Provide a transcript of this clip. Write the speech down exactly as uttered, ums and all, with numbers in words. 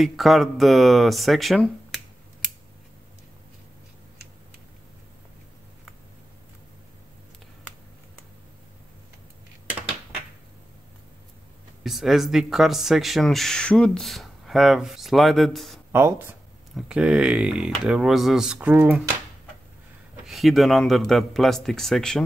Card uh, section. This S D card section should have slided out. Okay, there was a screw hidden under that plastic section.